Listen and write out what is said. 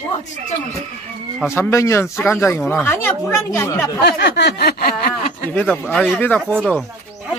와, 진짜 맛있다. 한 300년 씨간장이구나. 아니야, 불라는 게 아니라 바닥에. 입에다 부어도.